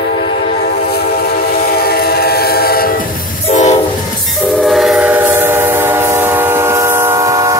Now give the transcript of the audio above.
(no speech)